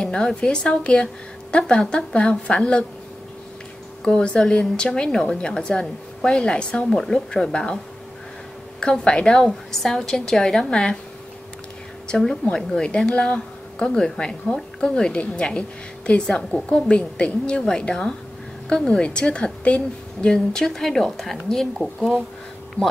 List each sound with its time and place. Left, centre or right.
0.0 s a woman's voice: centre
4.0 s a woman's voice: centre
12.1 s a woman's voice: centre
22.8 s speech: left